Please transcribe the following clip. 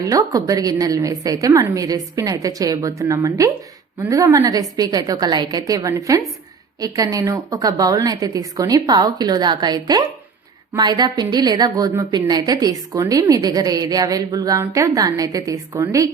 లో కొబ్బరి గిన్నెలు వేసి అయితే మనం ఈ రెసిపీని అయితే చేయబోతున్నామండి. ముందుగా మన రెసిపీకి అయితే ఒక లైక్ అయితే ఇవ్వండి ఫ్రెండ్స్. ఇక్కడ నేను ఒక బౌల్ని అయితే తీసుకొని పావు కిలో దాకా అయితే మైదా పిండి లేదా గోధుమ పిండి అయితే తీసుకోండి. మీ దగ్గర ఏది అవైలబుల్గా ఉంటే దాన్ని అయితే తీసుకోండి.